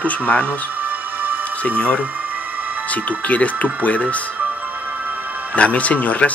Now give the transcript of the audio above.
Tus manos. Señor, si tú quieres, tú puedes. Dame, Señor, la